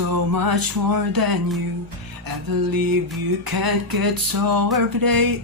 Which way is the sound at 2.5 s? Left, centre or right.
Right.